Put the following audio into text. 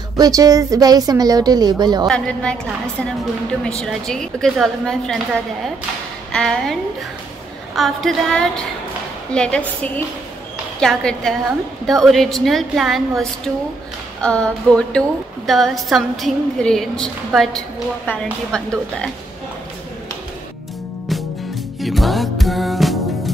Which is very similar to Labello. Done with my class and I'm going to Mishraji because all of my friends are there. And after that, let us see क्या करते हैं हम. The original plan was to go to the something ridge, but वो apparently बंद होता है. You're my girl.